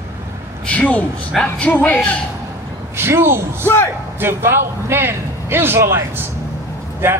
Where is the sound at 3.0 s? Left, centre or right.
Right.